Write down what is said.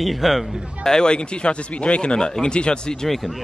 Hey, what, you can teach me how to speak Jamaican and that? You can teach me how to speak Jamaican?